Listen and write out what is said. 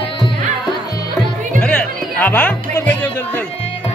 अरे आभा, तू तो बैठ जाओ, जल्दी जल्दी।